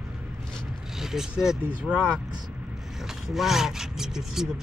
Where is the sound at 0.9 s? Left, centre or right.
Centre.